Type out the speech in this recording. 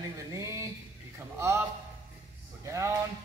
Bending the knee, you come up, go down.